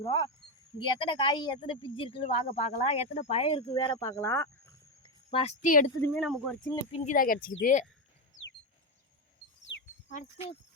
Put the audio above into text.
இங்கே எத்தனை காய் எத்தனை பிஞ்சு இருக்குன்னு வாங்க பார்க்கலாம். எத்தனை பழம் இருக்குது வேற பார்க்கலாம். ஃபஸ்ட்டு எடுத்ததுமே நமக்கு ஒரு சின்ன பிஞ்சு தான் கிடச்சிக்குது. அடுத்து.